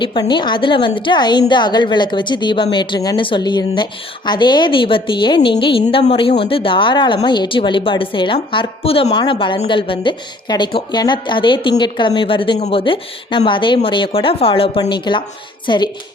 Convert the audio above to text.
பண்ணி அதில் வந்துட்டு 5 அகல் விளக்கு வச்சு தீபம் ஏற்றுங்கன்னு சொல்லியிருந்தேன். அதே தீபத்தையே நீங்கள் இந்த முறையும் வந்து தாராளமாக ஏற்றி வழிபாடு செய்யலாம். அற்புதமான பலன்கள் வந்து கிடைக்கும். ஏன்னா அதே திங்கட்கிழமை வருதுங்கும்போது நம்ம அதே முறையை கூட ஃபாலோ பண்ணிக்கலாம். சரி.